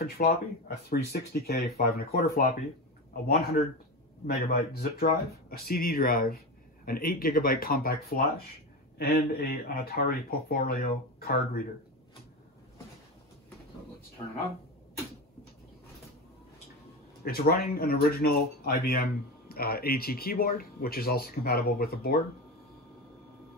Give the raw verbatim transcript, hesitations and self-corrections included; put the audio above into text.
Inch floppy, a three sixty K five and a quarter floppy, a one hundred megabyte zip drive, a C D drive, an eight gigabyte compact flash, and a, an Atari Portfolio card reader. So let's turn it on. It's running an original I B M, uh, A T keyboard, which is also compatible with the board.